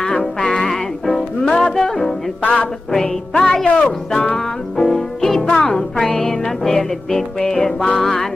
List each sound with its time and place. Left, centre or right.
0.0 s music: centre
2.4 s music: left
2.9 s music: centre
8.0 s music: centre